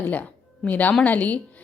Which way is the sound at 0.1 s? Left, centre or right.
Left.